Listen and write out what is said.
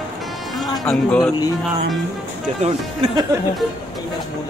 Ang Anggot. Liham. Ganon.